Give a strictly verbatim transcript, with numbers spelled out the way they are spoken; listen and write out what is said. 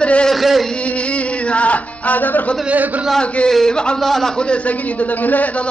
خينا هذا برخد كرلاكي وعبد الله خد سجني دمري.